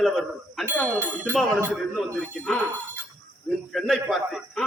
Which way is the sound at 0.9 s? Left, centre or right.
Right.